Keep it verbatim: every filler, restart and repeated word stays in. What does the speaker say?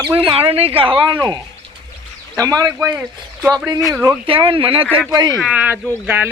મારો નહીં કહેવાનો. તમારે કોઈ ચોપડીની રોગ થયા હોય ને મને થઈ પછી. આ જો ગાલી.